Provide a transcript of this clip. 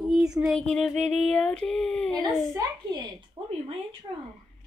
He's making a video too. In a second. Let me my intro.